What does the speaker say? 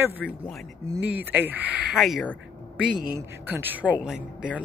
Everyone needs a higher being controlling their